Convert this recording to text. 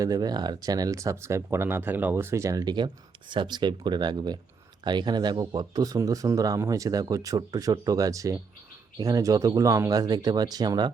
দেবে। আর channel subscribe করা না থাকলে অবশ্যই চ্যানেলটিকে সাবস্ক্রাইব করে রাখবে। আর এখানে দেখো কত সুন্দর সুন্দর আম হয়েছে, দেখো ছোট্ট ছোট্ট গাছে। এখানে যতগুলো আম গাছ দেখতে পাচ্ছি আমরা।